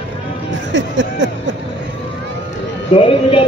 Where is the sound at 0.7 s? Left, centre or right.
Right.